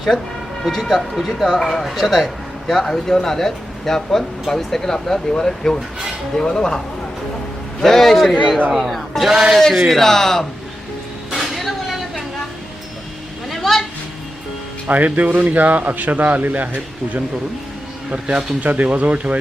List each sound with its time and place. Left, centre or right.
0.6 s a man's voice: centre
9.3 s a man's voice: centre
9.9 s speech: centre
11.3 s a sound: centre
13.5 s a sound: centre
14.8 s speech: right
18.1 s speech: right
18.6 s speech: right